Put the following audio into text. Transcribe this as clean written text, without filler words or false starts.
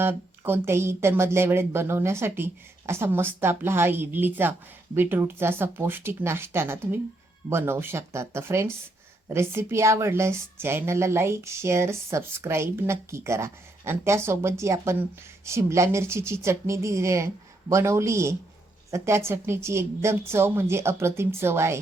कोणत्याही इतर मधल्या वेळेत बनवण्यासाठी असा मस्त आपला हा इडलीचा बीटरूटचा असा पौष्टिक नाश्ता ना तुम्ही बनवू शकता. तर फ्रेंड्स, रेसिपी आवडल्यास चॅनलला like, share, subscribe नक्की करा. आणि त्यासोबत जी आपण शिमला मिरचीची चटणी बनवली आहे, तर त्या चटणीची एकदम चव म्हणजे अप्रतिम चव आहे.